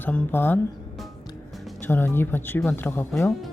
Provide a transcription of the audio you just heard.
3번, 저는 2번, 7번 들어가고요.